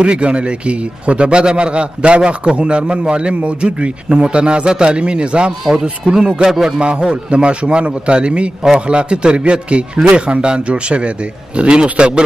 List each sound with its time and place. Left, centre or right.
0.0 s a man's voice: right
5.8 s speech: right
6.8 s a man's voice: right